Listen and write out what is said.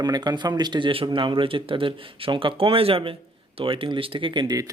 মানে কনফার্ম লিস্টে যেসব নাম রয়েছে তাদের সংখ্যা কমে যাবে। তো ওয়েটিং লিস্ট থেকে ক্যান্ডিডেট।